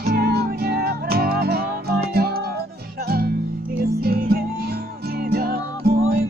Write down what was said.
Мне права моя душа, если ею тебя мой.